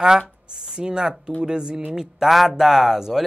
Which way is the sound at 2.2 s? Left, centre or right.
Centre.